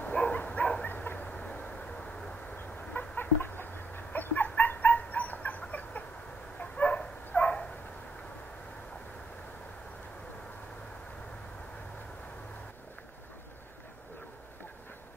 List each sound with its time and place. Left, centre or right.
0.1 s dog: centre
0.8 s bow-wow: left
1.3 s vehicle: left
2.5 s chicken: left
6.6 s dog: left